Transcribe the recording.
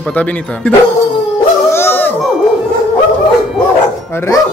पता भी नहीं था। अरे।